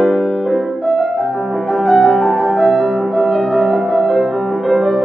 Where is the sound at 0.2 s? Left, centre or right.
Centre.